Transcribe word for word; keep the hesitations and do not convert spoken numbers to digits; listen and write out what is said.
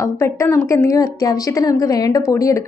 അപ്പോൾ പെട്ടെന്ന് നമുക്ക് എന്തെങ്കിലും അത്യാവശ്യത്തിന് നമുക്ക് വേണ്ട പൊടി എടുക്കണം.